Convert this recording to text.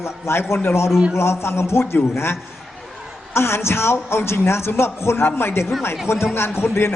หลายคนเดี๋ยวรอดูรอฟังคำพูดอยู่นะฮะ อาหารเช้าเอาจริงนะสำหรับคนรุ่นใหม่เด็กรุ่นใหม่คนทำงานคนเรียน